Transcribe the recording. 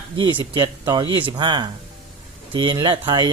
27-25 จีนและไทย